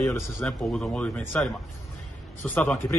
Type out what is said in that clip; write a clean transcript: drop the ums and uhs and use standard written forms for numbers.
Io allo stesso tempo ho avuto modo di pensare, ma sono stato anche prima.